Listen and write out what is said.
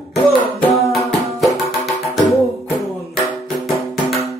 Goma. Corona.